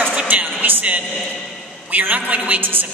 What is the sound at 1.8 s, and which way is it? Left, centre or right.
Speech, right.